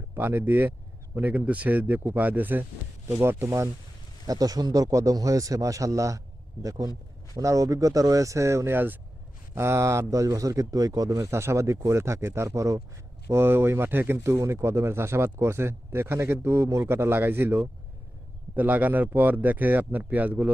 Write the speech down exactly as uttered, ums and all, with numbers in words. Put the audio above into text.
পানি দিয়ে উনি কিন্তু সেচ দিয়ে কুপায় দিয়েছে। তো বর্তমান এত সুন্দর কদম হয়েছে মাশাল্লাহ। দেখুন ওনার অভিজ্ঞতা রয়েছে, উনি আজ আট দশ বছর কিন্তু ওই কদমের চাষাবাদই করে থাকে। তারপরও ওই মাঠে কিন্তু উনি কদমের চাষাবাদ করছে। তো এখানে কিন্তু মূল কাটা লাগাইছিল, তো লাগানোর পর দেখে আপনার পেঁয়াজগুলো।